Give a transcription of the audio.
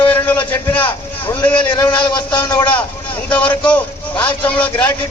2022లో చెప్పిన 2024 వస్తా ఉన్నా కూడా ఇంతవరకు రాష్ట్రంలో గ్రాట్యుటీ.